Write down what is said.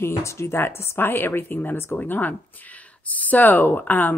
To do that despite everything that is going on. So